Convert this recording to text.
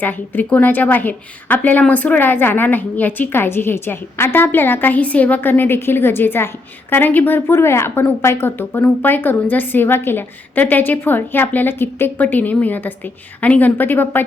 आहे. त्रिकोणाच्या बाहेर आपल्याला मसूर डाळ जाणार नाही याची काळजी घ्यायची आहे. आता आपल्याला काही सेवा करणे देखील गरजेचं आहे, कारण की भरपूर वेळा आपण उपाय करतो, पण उपाय करून जर सेवा केल्या तर त्याचे फळ हे आपल्याला कित्येक पटीने मिळत असते. आणि गणपती बाप्पा.